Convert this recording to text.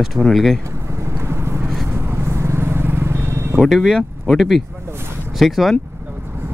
Customer मिल गए। OTP भैया, OTP 61।